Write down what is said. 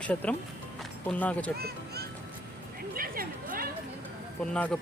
క్షేత్రం పున్నాగ చెట్టు, పున్నాగ.